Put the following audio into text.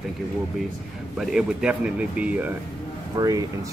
Think it will be, but it would definitely be a very